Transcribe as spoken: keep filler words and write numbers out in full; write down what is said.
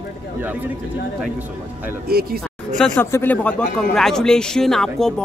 ये आप सबके लिए। Thank you so much, I love you. एक ही। सर सबसे पहले बहुत बहुत कंग्रेचुलेशन आपको।